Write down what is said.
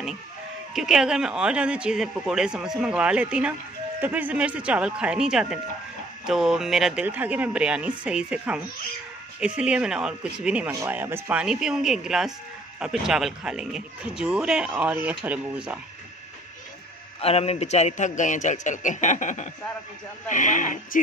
क्योंकि अगर मैं और ज़्यादा चीज़ें पकौड़े समोसे मंगवा लेती ना तो फिर से मेरे से चावल खाए नहीं जाते। तो मेरा दिल था कि मैं बिरयानी सही से खाऊं, इसलिए मैंने और कुछ भी नहीं मंगवाया। बस पानी पीऊँगी एक गिलास और फिर चावल खा लेंगे। खजूर है और ये खरबूजा। और हमें बेचारी थक गई हैं चल चल के। सारा कुछ अंदर बाहर।